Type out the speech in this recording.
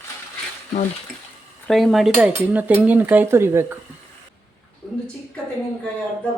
ನೋಡಿ, ಫ್ರೈ ಮಾಡಿದಾಯಿತು. ಇನ್ನು ತೆಂಗಿನಕಾಯಿ ತುರಿಬೇಕು. ಒಂದು ಚಿಕ್ಕ ತೆಂಗಿನಕಾಯಿ ಅರ್ಧ.